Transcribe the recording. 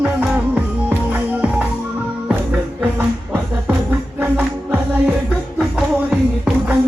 തകർക്കണം, പക തടുക്കണം, തലയെടുത്തു പോരിനി തുടങ്ങണം.